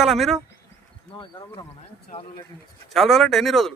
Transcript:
మీరు చాలా రోజులు అంటే ఎన్ని రోజులు?